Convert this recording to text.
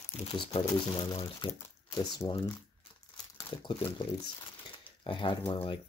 which is part of the reason why I wanted to get this one, the clipping blades. I had one like